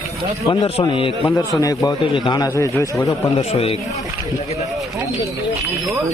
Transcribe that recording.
1501, 1501 ભાવ થયો છે. ધાણા છે, જોઈ શકો છો, 1501.